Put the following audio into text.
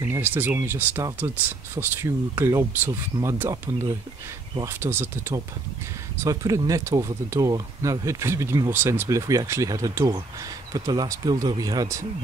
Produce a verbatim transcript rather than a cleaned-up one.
The nest has only just started, first few globs of mud up on the rafters at the top. So I put a net over the door. Now it would be more sensible if we actually had a door, but the last builder we had